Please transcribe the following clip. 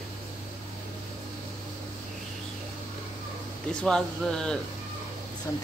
This was something.